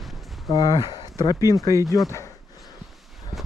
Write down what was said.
Тропинка идет.